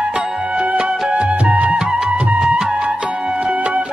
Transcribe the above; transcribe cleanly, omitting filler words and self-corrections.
(no speech)